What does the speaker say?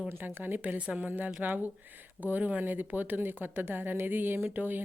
ఉంటాం కానీ పెళ్లి సంబంధాలు రావు. గౌరవం అనేది పోతుంది. కొత్త దారి అనేది ఏమిటో.